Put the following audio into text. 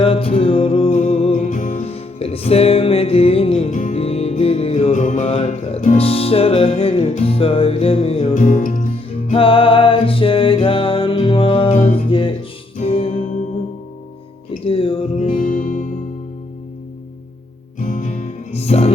Atıyorum. Beni sevmediğini iyi biliyorum, arkadaşlara henüz söylemiyorum. Her şeyden vazgeçtim, gidiyorum. Sen